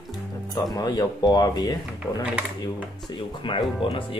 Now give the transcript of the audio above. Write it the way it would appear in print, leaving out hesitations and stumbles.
បន្ទាប់មកយកពណ៌វាបងប្អូនណានេះស៊ីអ៊ីវខ្មៅបងប្អូនណា។